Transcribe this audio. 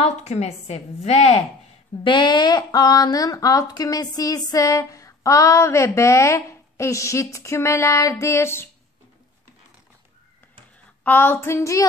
Alt kümesi ve B A'nın alt kümesi ise A ve B eşit kümelerdir. 6.